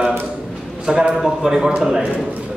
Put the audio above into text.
सकारात्मक परिवर्तनलाई।